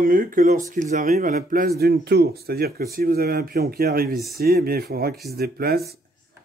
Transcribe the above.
Que lorsqu'ils arrivent à la place d'une tour. C'est-à-dire que si vous avez un pion qui arrive ici, eh bien il faudra qu'il se déplace.